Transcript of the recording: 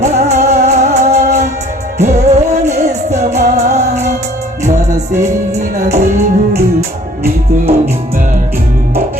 ఓ నేస్తమా, మనసెరిగిన దేవుడు నీతో ఉన్నాడు.